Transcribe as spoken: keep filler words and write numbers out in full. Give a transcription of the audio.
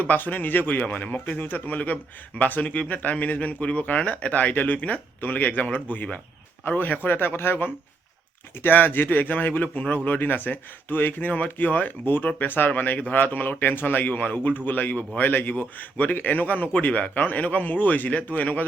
বাছনি নিজে কৰিবা। মানে মক টেষ্ট অনুসাৰে তোমালোকে বাছনি কৰি পিনে টাইম মেনেজমেণ্ট কৰিবৰ কাৰণে এটা আইডিয়া লৈ পিনে তোমালোকে এক্সাম হলত বহিবা। আৰু শেষত এটা কথাই ক'ম, এতিয়া যিহেতু এক্সাম আহিবলৈ পোন্ধৰ ষোল্ল দিন আছে, তো এইখিনি সময়ত কি হয়, বহুতৰ প্ৰেছাৰ, মানে ধৰা তোমালোকৰ টেনশ্যন লাগিব, মানে উগুল থুগুল লাগিব, ভয় লাগিব। গতিকে এনেকুৱা নকৰিবা, কাৰণ এনেকুৱা মোৰো হৈছিলে। তো এনেকুৱা।